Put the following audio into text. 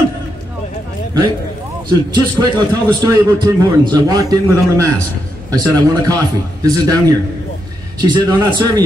Right? So just quick, I'll tell the story about Tim Hortons. I walked in without a mask. I said, I want a coffee. This is down here. She said, I'm not serving you.